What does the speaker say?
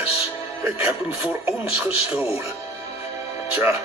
Ik heb hem voor ons gestolen. Tja.